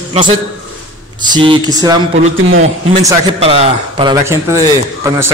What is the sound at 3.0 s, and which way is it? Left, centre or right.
A man's voice, centre.